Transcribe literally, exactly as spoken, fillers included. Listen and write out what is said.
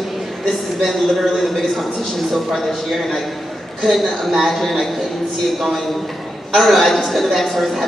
This has been literally the biggest competition so far this year, and I couldn't imagine, I couldn't see it going, I don't know, I just couldn't have asked for it to happen.